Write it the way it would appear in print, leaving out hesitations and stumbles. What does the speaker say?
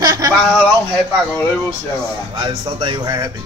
Vai rolar um rap agora, eu e você agora. Vai, solta aí o rap.